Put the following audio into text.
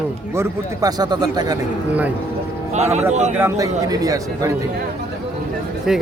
গরু প্রতি 5-7 হাজার টাকা নেই। নাই। আমরা তো গ্রাম থেকে কিনে নিয়ে আসি বাড়ি থেকে। ঠিক।